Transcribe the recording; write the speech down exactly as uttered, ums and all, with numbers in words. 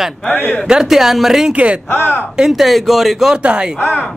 Gartii aan mariinkeed intay goori goor tahay.